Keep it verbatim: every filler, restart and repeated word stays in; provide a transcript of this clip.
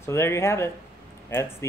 So there you have it. That's the